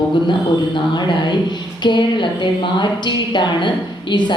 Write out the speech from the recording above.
പോകുന്ന ഒരു നാടായി കേരളത്തെ മാറ്റിയിട്ടാണ് ഈ.